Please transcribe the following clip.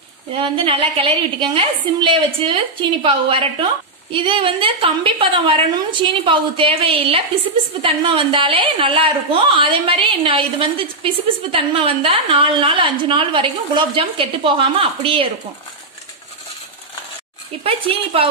இதை வந்து நல்லா கிளறி விட்டுக்கோங்க. சிம்லே வச்சு சீனி பாவு வரட்டும். இது வந்து கம்பி பதம் வரணும்னு சீனி பாவு தேவையில்லை. பிசுபிசுப்பு தன்மை வந்தாலே நல்லா இருக்கும். அதே மாதிரி இது வந்து பிசுபிசுப்பு தன்மை வந்தா 4 நாள் 5 நாள் வரைக்கும் குலோப்ஜாம் கெட்டு போகாம அப்படியே இருக்கும். இப்ப சீனி பாவு.